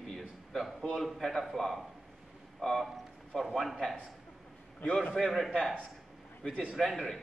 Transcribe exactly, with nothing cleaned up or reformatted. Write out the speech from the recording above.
P Us, the whole petaflop, uh, for one task. Your favorite task, which is rendering.